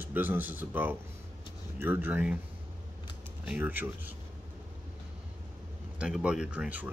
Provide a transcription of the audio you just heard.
Business is about your dream and your choice. Think about your dreams for a